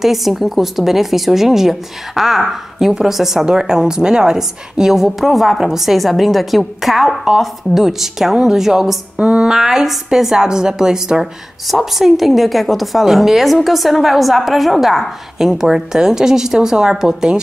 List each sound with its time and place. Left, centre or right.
0.0 s a woman's voice: centre
9.2 s a sound: right
9.5 s a woman's voice: centre